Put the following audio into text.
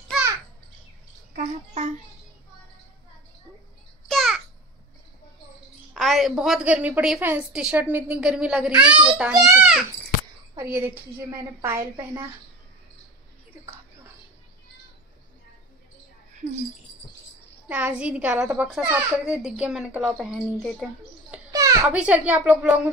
कहाँ पा? बहुत गर्मी पड़ी है friends, T shirt में इतनी गर्मी लग रही है कि बता नहीं सकती। और ये देख लीजिए मैंने पायल पहना, ये देखो आप लोग। आज ही निकाला था, बक्सा साफ करके दिख गया, मैंने कहा पहन ही लेते हैं। अभी चल के आप लोग ब्लॉग में।